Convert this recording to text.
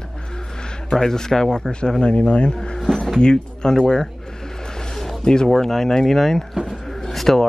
Rise of Skywalker, $7.99. Ute underwear. These were $9.99. Still